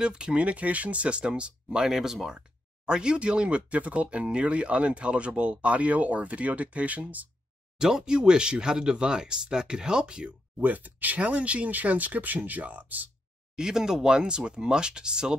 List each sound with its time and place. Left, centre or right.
0.0 s speech: centre
1.9 s speech: centre; by 7.2 s right
7.8 s speech: centre
10.6 s speech: right
13.6 s speech: centre